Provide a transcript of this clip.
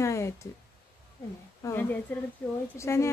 ഞാൻ ഏറ്റ്. ഞാൻ ചേച്ചിയുടെ അടുത്ത് ചോദിച്ചിട്ട്. ശനി.